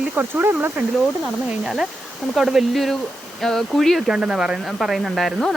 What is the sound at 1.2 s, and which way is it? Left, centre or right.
Speech, centre.